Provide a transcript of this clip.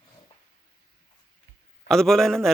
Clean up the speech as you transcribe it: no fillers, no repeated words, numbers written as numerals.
അതുപോലെ തന്നെ.